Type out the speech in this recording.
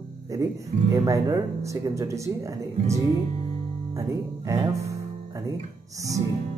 फेरि ए माइनर सेकेन्डचोटि चाहिँ, अनि जी अनि एफ अनि सी।